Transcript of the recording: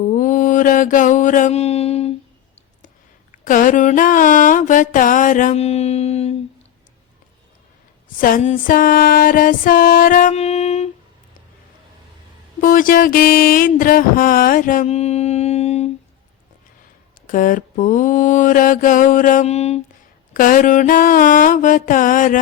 ಕರ್ಪೂರಗೌರಂ ಕರುಣಾವತಾರಂ ಸಂಸಾರಸಾರಂ ಭುಜಗೇಂದ್ರಹಾರಂ ಕರ್ಪೂರಗೌರಂ ಕರುಣಾವತಾರಂ.